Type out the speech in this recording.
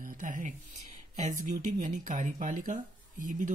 जाता है। एग्जीक्यूटिव यानी कार्यपालिका, ये भी दो।